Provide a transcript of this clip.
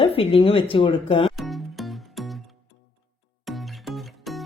Filling വെച്ച് കൊടുക്കാം.